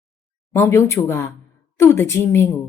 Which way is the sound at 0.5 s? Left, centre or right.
Centre.